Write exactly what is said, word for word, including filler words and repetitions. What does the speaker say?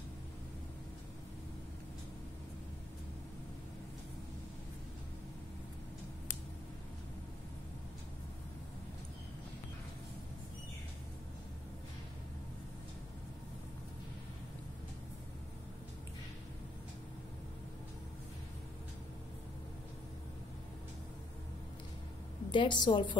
That's all for.